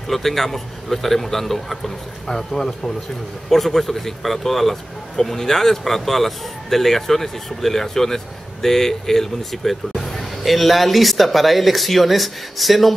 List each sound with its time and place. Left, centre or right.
0.1 s a man's voice: centre